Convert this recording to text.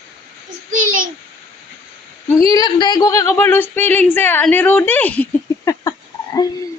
Spelling. Muhilak dahil ko kakabalo spelling sa ni Rudy.